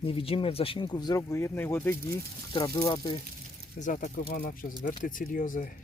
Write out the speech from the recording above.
Nie widzimy w zasięgu wzroku jednej łodygi, która byłaby zaatakowana przez wertycyliozę.